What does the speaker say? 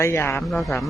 ยามเราสาม